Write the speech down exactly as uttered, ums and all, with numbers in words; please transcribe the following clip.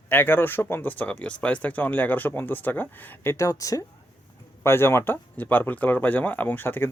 এগারোশো পঞ্চাশ টাকা পিয়ার্স, প্রাইস থাকছে অনলি এগারোশো পঞ্চাশ টাকা। এটা হচ্ছে পায়জামাটা, যে পার্পল কালার পায়জামা, এবং সাথে কিন্তু।